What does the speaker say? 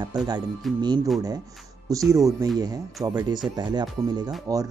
Apple garden की main road है, उसी रोड में ये है, चौबटिया से पहले आपको मिलेगा। और